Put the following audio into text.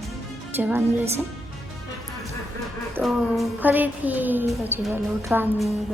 જવાનું રહેશે. તો ફરીથી પછી વહેલું ઉઠવાનું.